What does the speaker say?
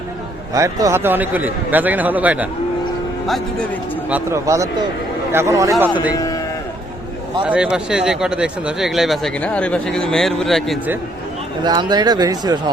ভাইয়ের তো হাতে অনেকগুলি, বেচা কিনা হলো কয়টা? ভাই দুটো বেচছি মাত্র। বাজার তো এখন অনেক বাচ্চা দেখি। আর এই পাশে যে কয়টা দেখছেন দর্শক, এগুলাই বেচা কিনা। আর এই পাশে কিন্তু মেহেরপুরেরা কিনছে, কিন্তু আমদানিটা বেশি ছিল।